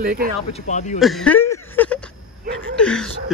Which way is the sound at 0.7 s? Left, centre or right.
Left.